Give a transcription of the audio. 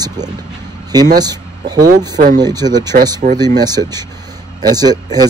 Disciplined. He must hold firmly to the trustworthy message as it has.